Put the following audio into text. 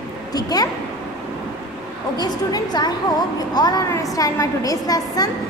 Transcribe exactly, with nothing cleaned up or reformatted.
ठीक है। Okay students, I hope you all understand my today's lesson.